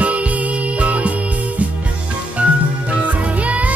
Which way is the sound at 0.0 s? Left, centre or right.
Right.